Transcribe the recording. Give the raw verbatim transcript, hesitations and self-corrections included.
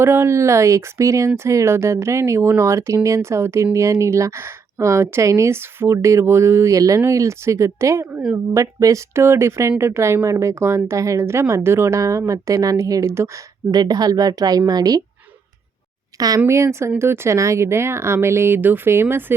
Over all experience ಹೇಳೋದಾದರೆ ನೀವು north Indian, south Indian ಇಲ್ಲ ಚೈನೀಸ್ ಫುಡ್ ಇರ್ಬೋದು, ಎಲ್ಲನೂ ಇಲ್ಲಿ ಸಿಗುತ್ತೆ. But best different try ಮಾಡಬೇಕು ಅಂತ ಹೇಳಿದ್ರೆ ಮದ್ದೂರು ವಡ ಮತ್ತು ನಾನು ಹೇಳಿದ್ದು ಬ್ರೆಡ್ ಹಲ್ವಾ ಟ್ರೈ ಮಾಡಿ. ಆ್ಯಂಬಿಯನ್ಸ್ ಅಂತೂ ಚೆನ್ನಾಗಿದೆ. ಆಮೇಲೆ ಇದು ಫೇಮಸ್.